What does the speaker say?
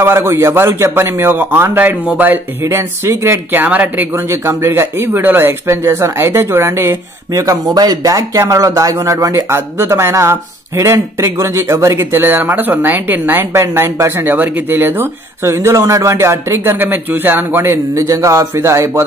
వరకు ఎవరు చెప్పని మీ యొక్క Android mobile hidden secret camera trick గురించి కంప్లీట్ గా ఈ వీడియోలో ఎక్స్ప్లెయిన్ చేస్తాను. అయితే చూడండి, మీ యొక్క మొబైల్ బ్యాక్ కెమెరాలో దాగి ఉన్నటువంటి అద్భుతమైన హిడెన్ ట్రిక్ గురించి ఎవరికి తెలియదు అనమాట. సో 99.9% ఎవరికి తెలియదు. సో ఇందులో ఉన్నటువంటి ఆ ట్రిక్ కనుక మీరు చూశారనుకోండి, నిజంగా ఫిదా అయిపోతారు.